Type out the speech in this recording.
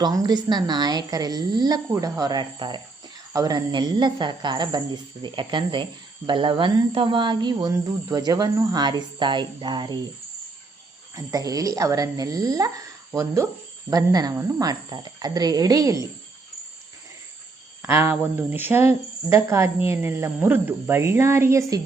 ಕಾಂಗ್ರೆಸ್ನ ನಾಯಕರೆಲ್ಲ ಕೂಡ ಹೋರಾಡ್ತಾರೆ. ಅವರನ್ನೆಲ್ಲ ಸರ್ಕಾರ ಬಂಧಿಸ್ತದೆ. ಯಾಕಂದರೆ ಬಲವಂತವಾಗಿ ಒಂದು ಧ್ವಜವನ್ನು ಹಾರಿಸ್ತಾ ಇದ್ದಾರೆ ಅಂತ ಹೇಳಿ ಅವರನ್ನೆಲ್ಲ ಒಂದು ಬಂಧನವನ್ನು ಮಾಡ್ತಾರೆ. ಅದರ ಎಡೆಯಲ್ಲಿ ಆ ಒಂದು ನಿಷೇಧಕಾಜ್ಞೆಯನ್ನೆಲ್ಲ ಮುರಿದು ಬಳ್ಳಾರಿಯ.